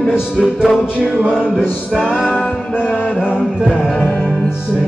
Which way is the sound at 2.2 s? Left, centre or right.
Left.